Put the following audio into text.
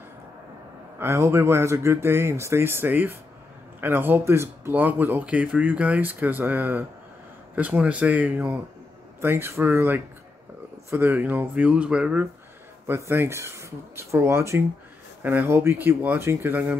I hope everyone has a good day and stay safe. And I hope this blog was okay for you guys, because I just want to say, you know, thanks for the, you know, views, whatever. But thanks for watching, and I hope you keep watching, because I'm gonna